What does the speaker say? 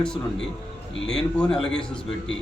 నుండి లేనిపోని అలిగేషన్స్ పెట్టి.